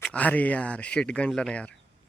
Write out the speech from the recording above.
अरे यार, शिट, गणलं ना यार.